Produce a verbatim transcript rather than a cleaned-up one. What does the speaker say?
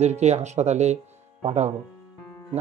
ওদেরকে হাসপাতালে পাঠাবো।